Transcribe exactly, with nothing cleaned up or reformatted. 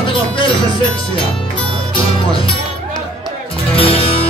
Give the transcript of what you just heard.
Perseseksiä. Moi.